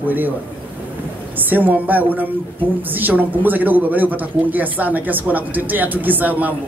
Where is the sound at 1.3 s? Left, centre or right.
Right.